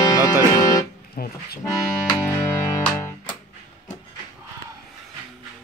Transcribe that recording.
No touching. No touching.